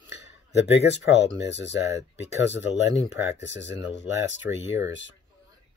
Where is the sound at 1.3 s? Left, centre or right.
Left.